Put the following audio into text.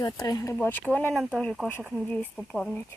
Три грибочки. Вони нам теж кошик, надіюсь, поповнять.